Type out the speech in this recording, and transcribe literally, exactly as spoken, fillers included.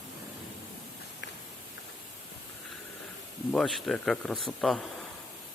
Бачите, яка красота.